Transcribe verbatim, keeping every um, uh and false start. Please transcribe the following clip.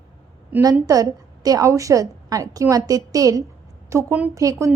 नंतर ते औषध किंवा ते तेल थुकून फेकून.